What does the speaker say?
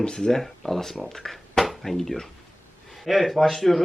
Size. Allah'a ısmarladık. Ben gidiyorum. Evet, başlıyoruz.